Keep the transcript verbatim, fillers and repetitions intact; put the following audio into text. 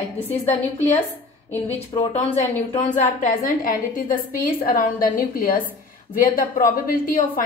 This is the nucleus in which protons and neutrons are present, and it is the space around the nucleus where the probability of